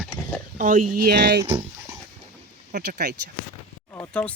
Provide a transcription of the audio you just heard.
Ojej. Poczekajcie. O, tą.